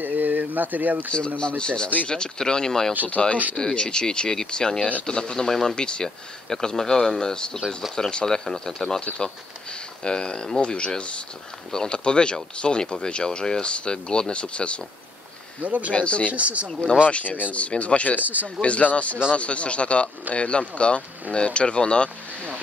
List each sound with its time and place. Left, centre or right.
0.0 s a sound: right
1.6 s speech: left
11.7 s speech: centre
15.6 s speech: right
15.9 s speech: left
16.3 s speech: right
16.6 s speech: left
17.0 s speech: left
18.2 s speech: right
18.6 s speech: left